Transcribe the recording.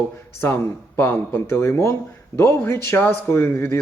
Сам пан Пантелеймон довгий час, коли він